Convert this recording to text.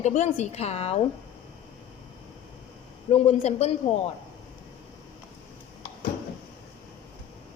กระเบื้องสีขาว ลงบน sample port.